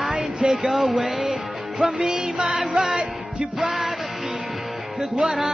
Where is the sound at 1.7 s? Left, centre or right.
Centre.